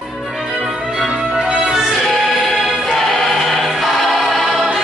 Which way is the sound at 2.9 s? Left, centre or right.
Centre.